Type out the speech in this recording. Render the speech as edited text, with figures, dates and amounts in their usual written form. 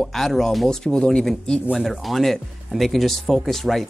Adderall, most people don't even eat when they're on it, and they can just focus right